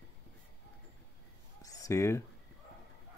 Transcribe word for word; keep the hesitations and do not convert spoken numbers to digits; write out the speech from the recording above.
Ser.